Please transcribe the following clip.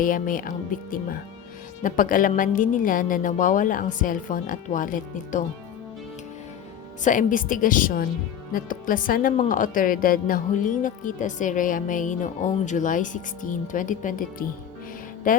Rhea Mae ang biktima. Napag-alaman din nila na nawawala ang cellphone at wallet nito. Sa imbestigasyon, natuklasan ng mga otoridad na huling nakita si Rhea Mae noong July 16, 2023. Dahil